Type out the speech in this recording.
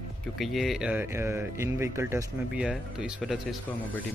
क्योंकि ये इन vehicle test में भी है, तो इस वजह से इसको हम OBD।